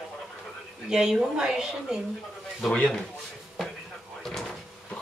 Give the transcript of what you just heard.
Я його маю ще нині. Довоєнний?